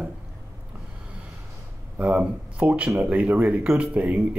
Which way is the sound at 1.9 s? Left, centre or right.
Right.